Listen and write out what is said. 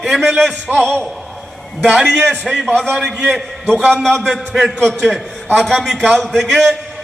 MLA সহ দাঁড়িয়ে সেই বাজারে গিয়ে দোকানদারদের থ্রেট করছে, আগামীকাল থেকে।